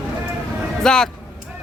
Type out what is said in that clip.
যাক।